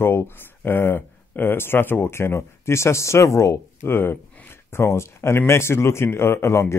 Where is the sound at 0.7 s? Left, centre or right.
Left.